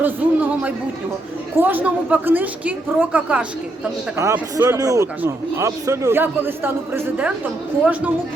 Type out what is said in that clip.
Розумного майбутнього. Кожному по книжці про какашки. Там є така книжка про Абсолютно, какашки. абсолютно. Я коли стану президентом, кожному.